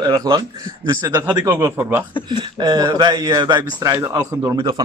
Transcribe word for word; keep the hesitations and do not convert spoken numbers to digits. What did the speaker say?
Erg lang. Dus uh, dat had ik ook wel verwacht. Uh, wij, uh, wij bestrijden algen door middel van